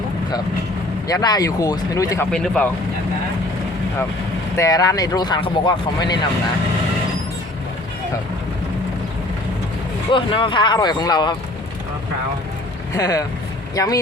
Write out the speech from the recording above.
ครับ อยากได้อยู่ครูไม่รู้จะขับเป็นหรือเปล่า อยากได้ ครับ แต่ร้านในโรงทานเขาบอกว่าเขาไม่แนะนำนะ ครับโอ้น้ำมะพร้าวอร่อยของเราครับ มะพร้าว อยากมี